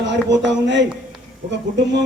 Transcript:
ఆరిపోతా ఉన్నాయి. ఒక కుటుంబం.